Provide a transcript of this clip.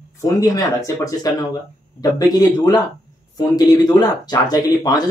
Phone भी हमें अलग से परचेस करना होगा। डब्बे के लिए 2 लाख, फोन के लिए भी 2 लाख, चार्जर के लिए 5,000।